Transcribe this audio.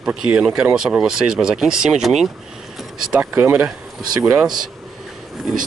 Porque eu não quero mostrar pra vocês, mas aqui em cima de mim está a câmera do segurança. Eles